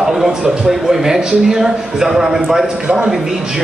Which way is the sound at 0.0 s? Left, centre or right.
Centre.